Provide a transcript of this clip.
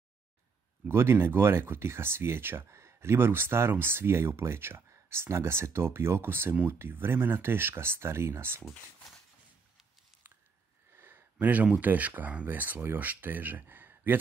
Godine gore ko tiha svijeća, ribaru starom svijaju pleća, snaga se topi, oko se muti, vremena teška starina sluti. Mreža mu teška, veslo još teže.